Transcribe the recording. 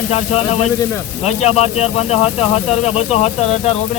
4, 6, 9, 11, 12, 13, 15, 17, 17 રૂપિયા, 217, 18, 19.